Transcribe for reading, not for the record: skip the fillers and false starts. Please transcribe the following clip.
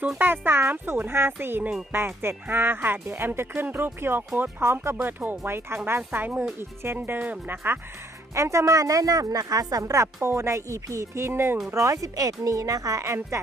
0830541875 ค่ะ เดี๋ยวแอมจะขึ้นรูป QR code พร้อมกับเบอร์โทรไว้ทางด้านซ้ายมืออีกเช่นเดิมนะคะ แอมจะมาแนะนำนะคะสำหรับโปรใน EP ที่ 111 นี้นะคะ แอมจะ